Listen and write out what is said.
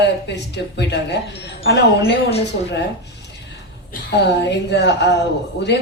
பேசிட்டு போயிட்டாங்க. ஆனால் ஒன்றே ஒன்று சொல்கிறேன், எங்கள் உதய.